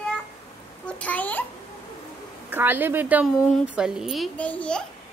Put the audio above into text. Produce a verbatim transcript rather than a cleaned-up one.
उठाइए। खा ले बेटा मूंगफली। नहीं है।